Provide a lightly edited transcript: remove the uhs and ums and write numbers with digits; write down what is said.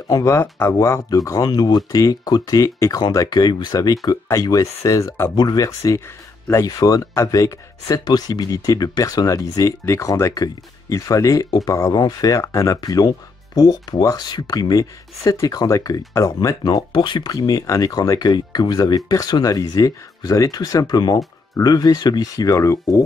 On va avoir de grandes nouveautés côté écran d'accueil. Vous savez que iOS 16 a bouleversé l'iPhone avec cette possibilité de personnaliser l'écran d'accueil. Il fallait auparavant faire un appui long pour pouvoir supprimer cet écran d'accueil. Alors maintenant, pour supprimer un écran d'accueil que vous avez personnalisé, vous allez tout simplement lever celui-ci vers le haut.